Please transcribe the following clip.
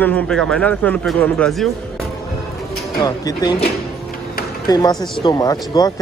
Nós não vamos pegar mais nada que nós não pegou lá no Brasil. Ó, aqui tem massa de tomate, igual.